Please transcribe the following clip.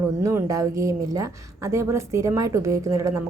ഒന്നും ഉണ്ടാവുകയുമില്ല. അതേപോലെ സ്ഥിരമായിട്ട് ഉപയോഗിക്കുന്നതിലൂടെ നമുക്ക്.